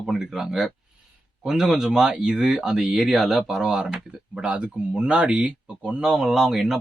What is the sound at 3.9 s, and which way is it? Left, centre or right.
Speech, right.